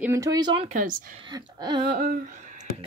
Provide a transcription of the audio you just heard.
Inventory is on, because.